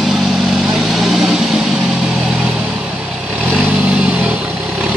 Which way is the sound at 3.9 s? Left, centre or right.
Right.